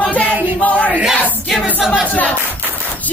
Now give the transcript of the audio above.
Anymore. Yes, give her so much love.